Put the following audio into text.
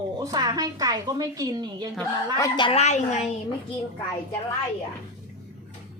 อุตส่าห์ให้ไก่ก็ไม่กินนี่ยังจะมาไล่ ก็จะไล่ไง ไม่กินไก่จะไล่อ่ะ